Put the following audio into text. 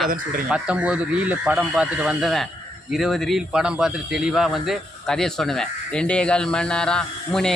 சொல்கிறீங்க. 19 ரீல் படம் பார்த்துட்டு வந்தவன் 20 ரீல் படம் பார்த்துட்டு தெளிவாக வந்து கதையை சொன்னுவேன். 2.25 மணி நேரம் 3.